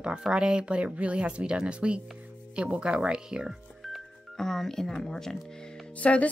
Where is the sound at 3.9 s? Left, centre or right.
Centre.